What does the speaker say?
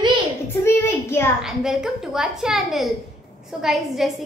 It's me Vigya and welcome to our channel. So guys, जैसे